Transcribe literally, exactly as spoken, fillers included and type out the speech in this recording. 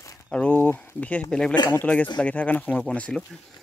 আৰু বিশেষ বেলেগ বেলেগ কামতো লাগি লাগি থকাৰ কাৰণে সময় পোৱা নাছিলোঁ।